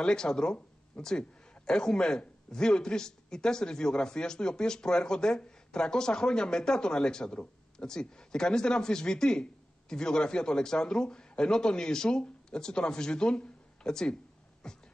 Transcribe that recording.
Αλέξανδρο, έτσι, έχουμε 2 ή 3 ή 4 βιογραφίες του, οι οποίες προέρχονται 300 χρόνια μετά τον Αλέξανδρο. Έτσι. Και κανείς δεν αμφισβητεί τη βιογραφία του Αλεξάνδρου, ενώ τον Ιησού, έτσι, τον αμφισβητούν, έτσι.